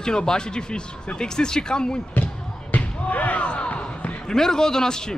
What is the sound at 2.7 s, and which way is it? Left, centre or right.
Basketball bounce, left.